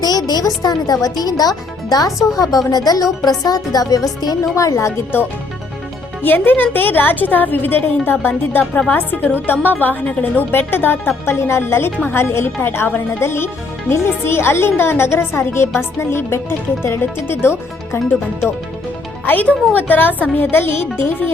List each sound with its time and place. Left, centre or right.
0.0 s speech: left
2.6 s speech: left
4.5 s a woman's voice: left
6.2 s a woman's voice: left
10.5 s a woman's voice: left
11.3 s a woman's voice: left
19.2 s a woman's voice: left